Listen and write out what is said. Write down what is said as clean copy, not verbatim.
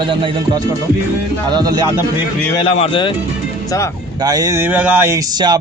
त्यांना इथून क्रॉस करतो. आता आता फ्रीवेला मारतोय. चला काही बघा, रिक्षा.